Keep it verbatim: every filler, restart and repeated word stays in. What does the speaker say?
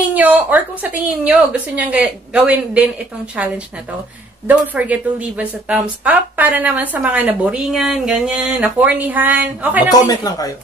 Ninyo or kung sa tingin nyo gusto niyo gawin din itong challenge na to, don't forget to leave us a thumbs up para naman sa mga naboringan, ganyan, nakornihan. Okay lang. Mag-comment lang kayo.